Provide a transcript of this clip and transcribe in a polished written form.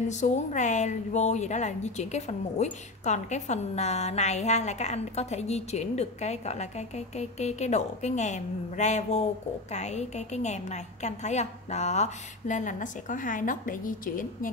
Xuống ra vô gì đó là di chuyển cái phần mũi. Còn cái phần này ha là các anh có thể di chuyển được cái gọi là cái độ cái ngàm ra vô của cái ngàm này, các anh thấy không? Đó, nên là nó sẽ có hai nấc để di chuyển nha.